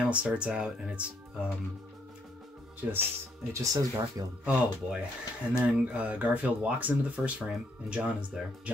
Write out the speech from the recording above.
Panel starts out and it's it just says Garfield. Oh boy. And then Garfield walks into the first frame and John is there.